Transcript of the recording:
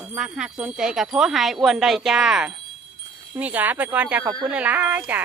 มักฮักสนใจก็โทรหาอ้วนได้จ้า นี่ก็ลาไปก่อนจ้า ขอบคุณหลายๆ จ้า